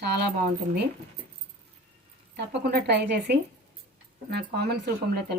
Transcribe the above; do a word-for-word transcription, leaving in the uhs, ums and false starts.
చాలా బాగుంటుంది. తప్పకుండా ట్రై చేసి నాకు కామెంట్స్ రూపంలో తెలపండి.